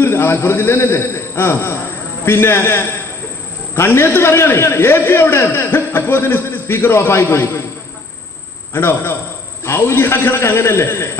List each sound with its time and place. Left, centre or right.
0.0 s a man's voice: left
8.7 s a man's voice: left